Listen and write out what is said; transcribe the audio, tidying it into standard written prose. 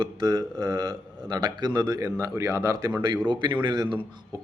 നടക്കുന്നത് എന്ന ഒരു യാഥാർത്ഥ്യമുണ്ട്. യൂറോപ്യൻ യൂണിയനിൽ നിന്നും.